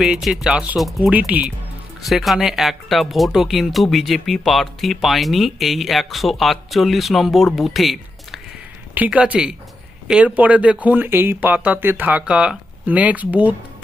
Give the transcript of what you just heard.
পেয়েছে 420টি। সেখানে একটা ভোটও কিন্তু বিজেপি প্রার্থী পায়নি এই 148 নম্বর বুথে। ঠিক আছে, এরপরে দেখুন এই পাতাতে থাকা নেক্সট বুথ।